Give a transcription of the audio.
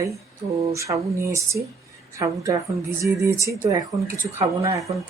তো সাবু নিয়ে এসেছি, সাবুটা এখন ভিজিয়ে দিয়েছি। তো এখন কিছু খাবো না, এখন।